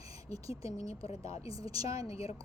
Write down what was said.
які ти мені передав. І, звичайно, я